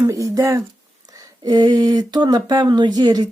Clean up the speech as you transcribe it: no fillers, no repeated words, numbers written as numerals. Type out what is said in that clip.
Йде, то, напевно, є.